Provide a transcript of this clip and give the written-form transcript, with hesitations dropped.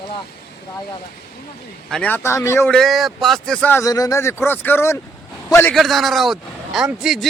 आणि आता आम्ही एवढे 5 ते 6 जण नदी क्रॉस करून पलीकडे जाणार आहोत. आमची जी.